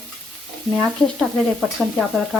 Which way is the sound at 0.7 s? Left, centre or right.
Centre.